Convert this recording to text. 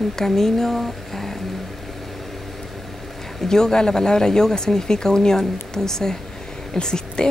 Un camino, yoga, la palabra yoga significa unión, entonces el sistema.